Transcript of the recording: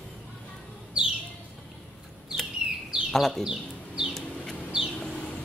Alat ini.